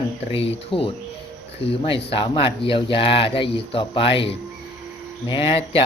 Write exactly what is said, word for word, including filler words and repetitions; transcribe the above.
ตรีทูต คือไม่สามารถเยียวยาได้อีกต่อไป แม้จะ